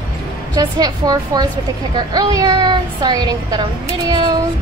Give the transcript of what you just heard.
Just hit 4 fours with the kicker earlier. Sorry I didn't get that on video.